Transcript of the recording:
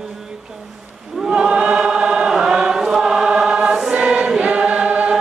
Gloire à toi, Seigneur.